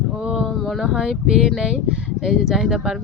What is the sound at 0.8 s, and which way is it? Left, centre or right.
Speech, centre.